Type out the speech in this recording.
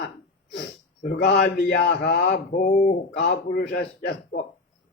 శృగాల్యాః భోః కాపురుషస్య త్వం.